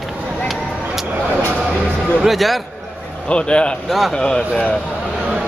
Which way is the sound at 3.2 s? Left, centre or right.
Left.